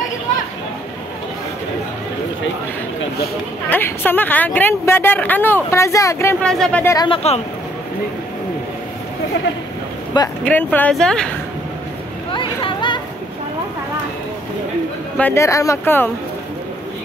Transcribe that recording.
Sama kah? Grand Badar anu Plaza, Grand Plaza Badar Al Maqam. Grand Plaza. Oh, salah. Salah. Badar Al Maqam.